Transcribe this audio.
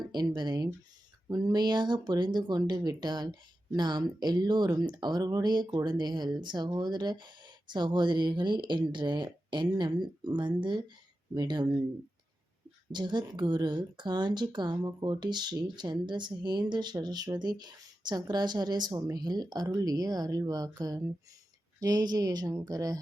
என்பதை உண்மையாக புரிந்து கொண்டு விட்டால் நாம் எல்லோரும் அவர்களுடைய குழந்தைகள், சகோதர சகோதரிகள் என்ற எண்ணம் வந்து விடும். ஜெகத்குரு காஞ்சி காமகோடி ஸ்ரீ சந்திரசேகேந்திர சரஸ்வதி சங்கராச்சாரிய சுவாமிகள் அருளிய அருள்வாக்கு. ஜெய ஜெய சங்கர.